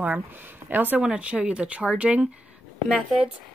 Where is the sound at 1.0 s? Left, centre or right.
Right.